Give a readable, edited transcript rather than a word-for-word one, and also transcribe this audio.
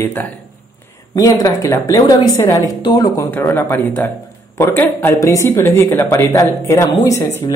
Mientras que la pleura visceral es todo lo contrario a la parietal. ¿Por qué? Al principio les dije que la parietal era muy sensible.